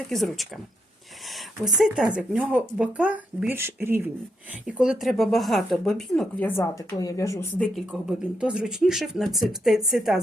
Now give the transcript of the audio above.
З ручками. Ось цей тазик, в нього бока більш рівні. І коли треба багато бобінок в'язати, коли я в'яжу з декількох бобін, то зручніше на цей тазик.